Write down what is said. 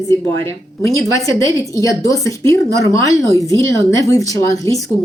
Занзібарі. Мені 29, і я до сих пір нормально і вільно не вивчила англійську.